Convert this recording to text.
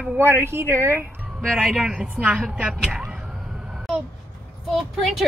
A water heater, but it's not hooked up yet. Full printer.